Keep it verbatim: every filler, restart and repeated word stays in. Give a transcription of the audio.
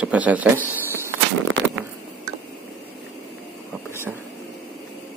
Coba saya tes. Apa bisa?